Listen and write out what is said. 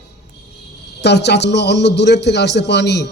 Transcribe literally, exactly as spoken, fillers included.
তার চাচা অন্য দূরের থেকে আসছে পানি।